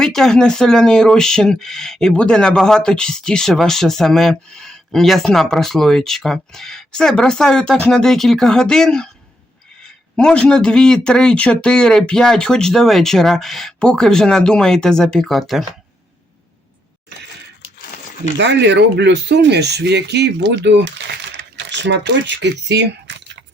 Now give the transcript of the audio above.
Витягне соляний розчин і буде набагато чистіше ваша саме м'ясна прослоєчка. Все, бросаю так на декілька годин. Можна 2, 3, 4, 5, хоч до вечора, поки вже надумаєте запікати. Далі роблю суміш, в якій буду шматочки ці.